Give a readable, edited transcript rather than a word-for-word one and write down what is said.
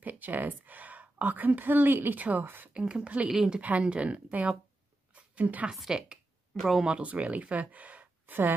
pictures are completely tough and completely independent. They are fantastic role models, really, for